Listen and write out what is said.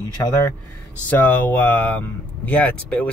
Each other. So yeah, it was.